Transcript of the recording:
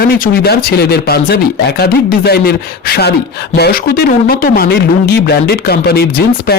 চুড়িদার, ছেলেদের পাঞ্জাবি, একাধিক ডিজাইনের শাড়ি, বয়স্কদের উন্নত মানের লুঙ্গি, ব্র্যান্ডেড কোম্পানির জিন্স প্যান্ট।